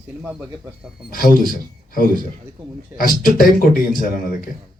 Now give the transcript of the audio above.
Cinema ಬಗ್ಗೆ ಪ್ರಸ್ತಾಪ ಮಾಡಿ. ಹೌದು ಸರ್, ಹೌದು ಸರ್. ಅದಕ್ಕೂ ಮುಂಚೆ. ಅಷ್ಟು ಟೈಮ್ ಕೊಟ್ಟಿದ್ದೀನಿ ಸರ್ ನಾನು ಅದಕ್ಕೆ.